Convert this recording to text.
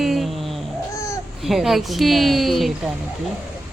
చేయటానికి.